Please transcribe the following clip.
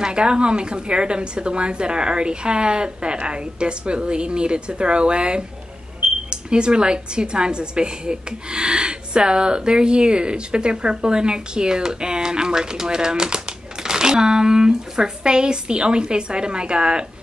I got home and compared them to the ones that I already had that I desperately needed to throw away. These were like 2 times as big. So they're huge, but they're purple and they're cute, and I'm working with them. For face, the only face item I got